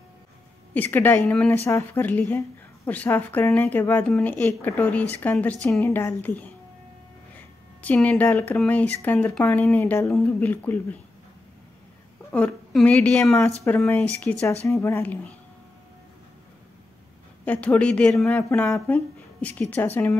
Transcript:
इस कढ़ाई ने मैंने साफ़ कर ली है और साफ़ करने के बाद मैंने एक कटोरी इसके अंदर चीनी डाल दी है। चीनी डालकर मैं इसके अंदर पानी नहीं डालूंगी बिल्कुल भी, और मीडियम आंच पर मैं इसकी चाशनी बना लूँगी। या थोड़ी देर में अपना आप इसकी चाशनी।